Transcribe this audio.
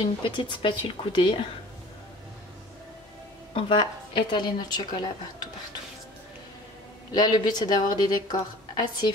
Une petite spatule coudée. On va étaler notre chocolat partout, partout. Là, le but, c'est d'avoir des décors assez